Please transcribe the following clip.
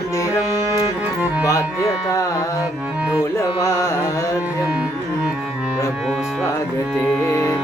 मन्दिरं वाद्यता ढोलवाद्यं प्रभो स्वागते।